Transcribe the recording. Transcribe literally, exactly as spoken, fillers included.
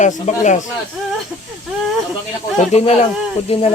Baklas. Kunti na lang, kunti na lang.